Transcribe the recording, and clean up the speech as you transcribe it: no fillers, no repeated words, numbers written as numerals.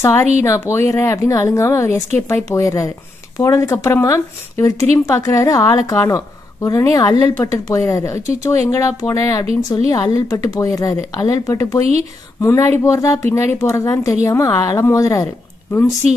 Sorry நான் போயிடுறேன் அப்படின்னு அழுங்காம அவர் எஸ்கேப் ஆகி போயிடுறாரு. போனதுக்கு அப்புறமா இவர் திரும்பி பாக்குறாரு, ஆளை காணோம். உடனே அல்லல் பட்டு போயிடுறாரு. அச்சோ எங்கடா போனேன் அப்படின்னு சொல்லி அல்லல் பட்டு போயிடுறாரு. அல்லல் பட்டு போய் முன்னாடி போறதா பின்னாடி போறதான்னு தெரியாம அலமோதுறாரு. முன்சி.